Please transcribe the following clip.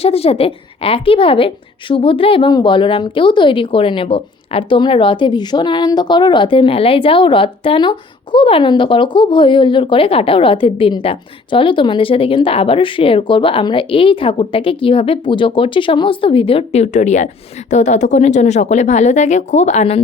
সাথে সাথে একইভাবে সুভদ্রা এবং বলরামকেও তৈরি করে নেব। আর তোমরা রথে ভীষণ আনন্দ করো, রথের মেলায় যাও, রথ টানো, খুব আনন্দ করো, খুব হই হুল্লোড় করে কাটাও রথের দিনটা। চলো তোমাদের সাথে কিন্তু আবারও শেয়ার করবো আমরা এই ঠাকুরটাকে কীভাবে পুজো করছি, সমস্ত ভিডিওর টিউটোরিয়াল। তো ততক্ষণের জন্য সকলে ভালো থাকে, খুব আনন্দ।